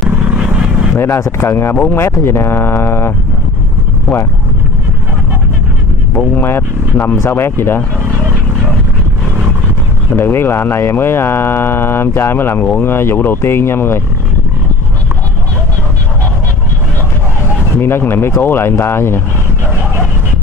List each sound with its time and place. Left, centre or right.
0.3 s vehicle: centre
0.9 s speech: left
1.8 s speech: left
6.3 s speech: left
10.1 s speech: left
17.7 s speech: left